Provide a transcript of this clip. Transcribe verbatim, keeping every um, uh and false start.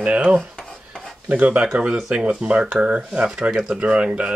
Now, I'm gonna go back over the thing with marker after I get the drawing done.